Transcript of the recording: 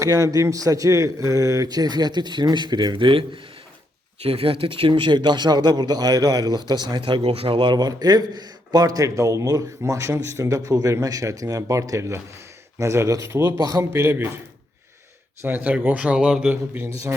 Yəni deyim sizə ki, keyfiyyətli tikilmiş bir evdir. Keyfiyyətli tikilmiş evdə aşağıda burada ayrı-ayrılıqda sanitar qovşaqlar var. Ev barterdə olunur. Maşın üstündə pul vermək şərti ilə barterdə nəzərdə tutulur. Baxın, belə bir sanitar qovşaqlardır. Bu birinci sanitar.